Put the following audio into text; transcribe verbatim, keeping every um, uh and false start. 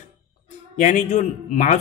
यानी जो माउस।